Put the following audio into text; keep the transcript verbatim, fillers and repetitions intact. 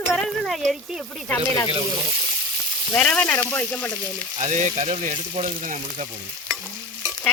விறகு நான் எரிச்சு எப்படி சமையல் ஆக்குவேன்? விறவை நான் ரொம்ப வைக்க மாட்டேன். அது கருவேப்பிலை எடுத்து போடுறதுக்கு நான் முழுசா போடணும்.